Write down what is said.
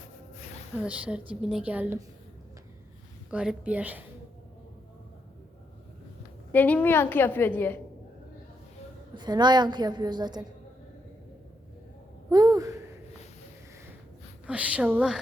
Arkadaşlar dibine geldim. Garip bir yer. Deneyim mi yankı yapıyor diye. Fena yankı yapıyor zaten. Maşallah.